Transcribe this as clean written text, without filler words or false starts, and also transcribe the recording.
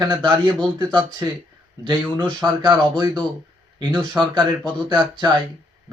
এখানে দাঁড়িয়ে বলতে চাচ্ছে যে ইউনূস সরকার অবৈধ, ইউনূস সরকারের পদত্যাগ চাই।